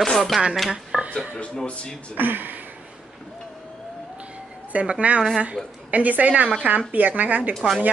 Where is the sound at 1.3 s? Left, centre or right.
Left.